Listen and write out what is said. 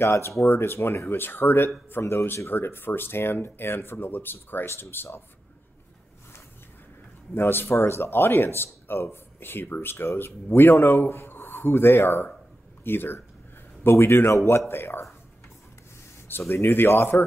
God's word as one who has heard it from those who heard it firsthand and from the lips of Christ himself. Now, as far as the audience of Hebrews goes, we don't know who they are either, but we do know what they are. So they knew the author.